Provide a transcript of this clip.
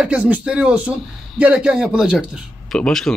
Herkes müsterih olsun. Gereken yapılacaktır. Başkanım.